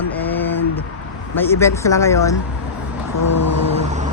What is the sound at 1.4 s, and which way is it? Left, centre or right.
Speech, centre.